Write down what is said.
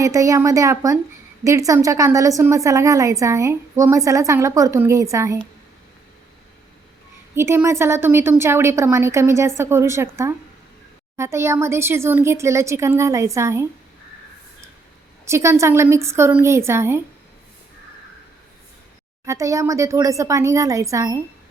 तर यामध्ये आपण 1.5 चमचा कांदा लसूण मसाला घालायचा आहे व मसाला चांगला परतून घ्यायचा आहे. इथे मसाला तुम्ही तुमच्या आवडीप्रमाणे कमी जास्त करू शकता. आता यामध्ये शिजवून घेतलेलं चिकन घालायचं आहे. चिकन चांगलं मिक्स करून घ्यायचं आहे. आता यामध्ये थोडंसं पाणी घालायचं आहे.